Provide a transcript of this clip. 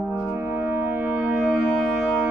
(no speech)